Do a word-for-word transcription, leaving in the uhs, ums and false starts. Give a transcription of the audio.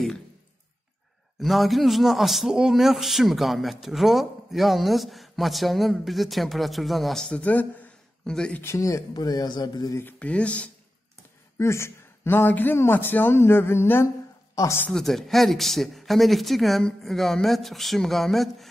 Naqilin uzunluğundan asılı olmayan xüsusi müqavimətdir. Rho yalnız materialından bir də temperaturdan asılıdır. Bunda ikini buraya yaza bilirik biz. üç. Naqilin materialın növündən asılıdır. Hər ikisi, həm elektrik, həm müqavimət, xüsusi müqavimət.